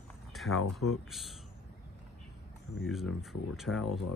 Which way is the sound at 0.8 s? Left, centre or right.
Left.